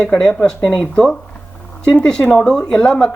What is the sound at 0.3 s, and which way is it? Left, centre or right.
Speech, centre.